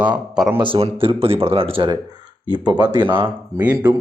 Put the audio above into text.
தான் பரமசிவன் திருப்பதி படத்தில் நடித்தார். இப்போ பார்த்தீங்கன்னா மீண்டும்.